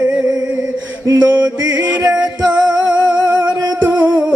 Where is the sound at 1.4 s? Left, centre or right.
Right.